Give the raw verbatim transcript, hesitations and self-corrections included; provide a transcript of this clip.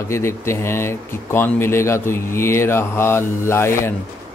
आगे देखते हैं कि कौन मिलेगा। तो ये रहा लायन।